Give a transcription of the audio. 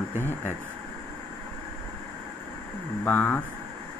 हैं एक्स। बांस।